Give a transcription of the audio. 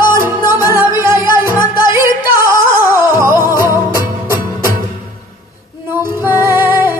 No me la vi ay, mandadito. No me.